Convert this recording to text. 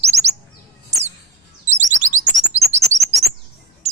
(no speech)